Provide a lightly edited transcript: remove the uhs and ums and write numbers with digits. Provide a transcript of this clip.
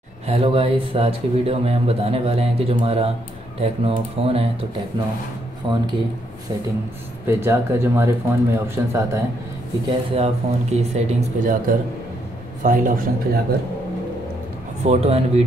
Hello guys, आज की video में हम बताने वाले हैं कि जो हमारा टेक्नो फ़ोन है तो टेक्नो फ़ोन की सेटिंग्स पे जाकर जो हमारे फ़ोन में ऑप्शंस आता है कि कैसे आप फ़ोन की सेटिंग्स पे जाकर फाइल ऑप्शन पे जाकर photo and video.